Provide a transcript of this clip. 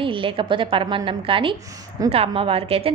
లేకపోతే పరమాన్నం కానీ ఇంకా అమ్మవారికి అయితే.